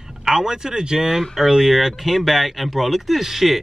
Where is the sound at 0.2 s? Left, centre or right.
Centre.